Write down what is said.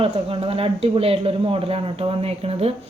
കളത്തൊക്കെ ഉണ്ട്. നല്ല അടിപൊളിയായിട്ടുള്ളൊരു മോഡലാണ് കേട്ടോ വന്നേക്കണത്.